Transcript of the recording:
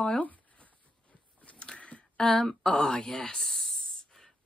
Oh, yes.